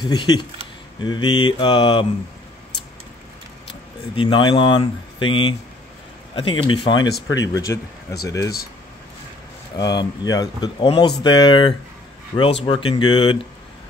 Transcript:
The nylon thingy, I think it'll be fine. It's pretty rigid as it is. Yeah, but almost there. Rail's working good.